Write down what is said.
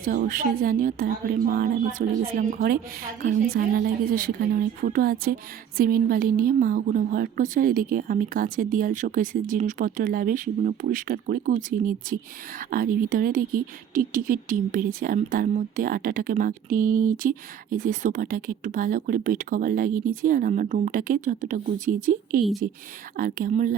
অবশ্যই জানিও। তারপরে মা আর আমি চলে গেছিলাম ঘরে, কারণ জানলা লাগিয়েছে সেখানে অনেক ফুটো আছে। সিমেন্ট বালি নিয়ে মা ওগুলো ভরাট করছে, আর এদিকে আমি কাঁচের দেয়াল শোকেসের জিনিসপত্র লাভিয়ে সেগুলো পরিষ্কার করে গুছিয়ে নিচ্ছি। আর এর ভিতরে দেখি টিকটিকের ডিম পেড়েছে, আর তার মধ্যে আটাটাকে মাখিয়ে নিয়েছি। এই যে সোফাটাকে একটু ভালো করে বেড কভার লাগিয়ে নিয়েছি, আর আমার রুমটাকে যতটা গুছিয়েছি এই যে। আর কেমন।